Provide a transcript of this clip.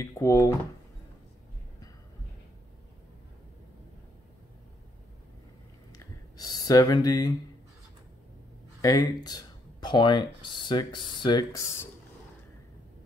Equal 78.66.